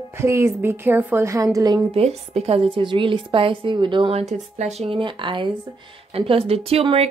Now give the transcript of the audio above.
Please be careful handling this because it is really spicy. We don't want it splashing in your eyes. And plus the turmeric